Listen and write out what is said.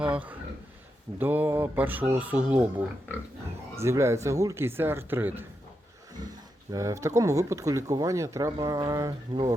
До першого суглобу. З'являються гульки, і це артрит. В такому випадку лікування треба, ну,